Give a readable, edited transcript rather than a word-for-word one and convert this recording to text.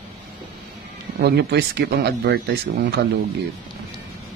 Huwag niyo po skip ang advertise, mga kalugit.